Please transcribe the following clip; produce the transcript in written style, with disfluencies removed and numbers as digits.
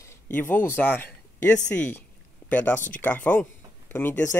E vou usar esse pedaço de carvão para me desenhar.